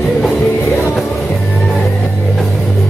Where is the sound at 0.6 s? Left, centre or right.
Left.